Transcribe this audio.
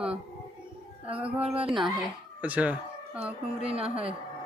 हाँ, घर बार ना है। अच्छा। हाँ, कुमरी ना है।